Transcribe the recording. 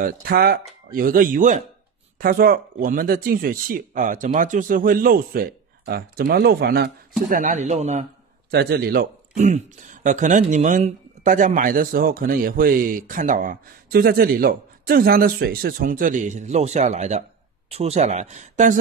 他有一个疑问，他说我们的净水器啊，怎么就是会漏水啊？怎么漏法呢？是在哪里漏呢？在这里漏。可能你们大家买的时候可能也会看到啊，就在这里漏。正常的水是从这里漏下来的，出下来，但是。